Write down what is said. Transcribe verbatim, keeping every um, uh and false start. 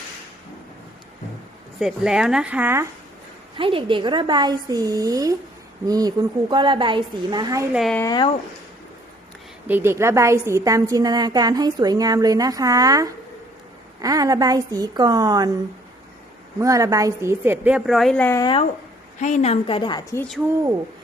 เสร็จแล้วนะคะ ให้เด็กๆระบายสี นี่คุณครูก็ระบายสีมาให้แล้ว เด็กๆระบายสีตามจินตนาการให้สวยงามเลยนะคะ อ่าระบายสีก่อน เมื่อระบายสีเสร็จเรียบร้อยแล้ว ให้นำกระดาษทิชชู่